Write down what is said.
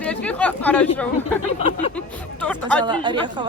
Хорошо. Торт Сказала орехово.